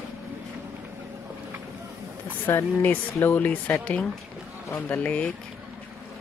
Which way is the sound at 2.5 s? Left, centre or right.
Left.